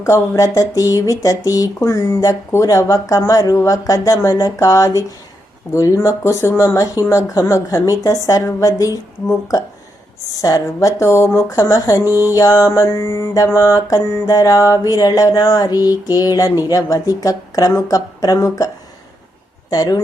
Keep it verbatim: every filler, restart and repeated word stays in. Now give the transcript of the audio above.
ವ್ರತತಿ ವಿತತಿ ಕುಂದ ಕುರವ ಕಮರುವ ಕದಮನಕಾದಿ ಗುಲ್ಮ ಕುಸುಮ ಮಹಿಮ ಘಮ ಘಮಿತ ಸರ್ವದಿಗ್ಮುಖ ಸರ್ವತೋಮುಖ ಮಹನೀಯಾ ಮಂದಮಾಕಂದರಾ ವಿರಳ ನಾರೀಕೇಳ ನಿರವಧಿಕ ಕ್ರಮುಕ ಪ್ರಮುಖ. ತರುಣಿ.